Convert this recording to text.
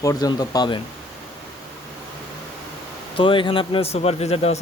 পর্যন্ত পাবেন। তো এখানে আপনার সুপার ফিচার দেওয়া আছে।